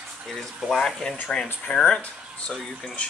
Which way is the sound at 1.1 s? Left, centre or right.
Left.